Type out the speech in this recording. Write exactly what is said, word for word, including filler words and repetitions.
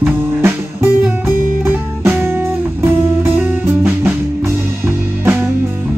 (no speech)